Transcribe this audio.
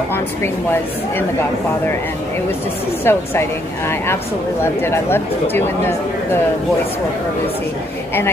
On screen was in The Godfather, and it was just so exciting. I absolutely loved it. I loved doing the voice work for Lucy, and I